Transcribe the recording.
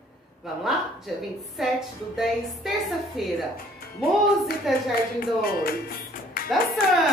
Vamos lá? Dia 27/10, terça-feira. Música Jardim 2. Dançando!